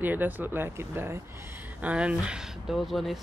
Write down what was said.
There does look like it died, and those one is.